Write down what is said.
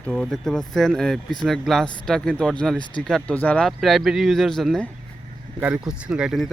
তো দেখতে পাচ্ছেন পিছনের গ্লাসটা কিন্তু অরিজিনাল স্টিকার। তো যারা প্রাইভেট ইউজের জন্য গাড়ি খুঁজছেন, গাড়িটা নিতে।